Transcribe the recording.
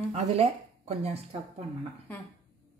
அதில் கொஞ்சம் ஸ்டஃப் பண்ணணும்.